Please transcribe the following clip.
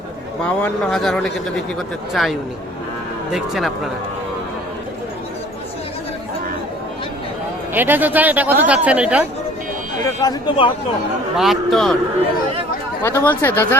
52,000 হলে কিন্তু বিক্রি করতে চাই উনি। দেখছেন আপনারা। এটা যে চাই, এটা কত চাচ্ছেন এটা? এটা চাষি তো 72। 72। কত বলছে চাচা?